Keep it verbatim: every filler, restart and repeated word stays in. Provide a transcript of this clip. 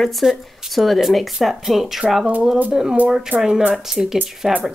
Spritz it so that it makes that paint travel a little bit more, trying not to get your fabric.